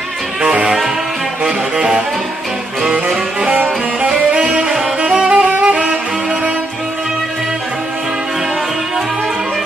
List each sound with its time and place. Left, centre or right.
0.4 s music: right
3.5 s music: right
4.4 s saxophone: right
5.0 s music: right